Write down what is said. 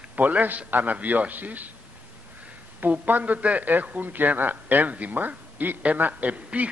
Πολλές αναβιώσεις που πάντοτε έχουν και ένα ένδυμα ή ένα.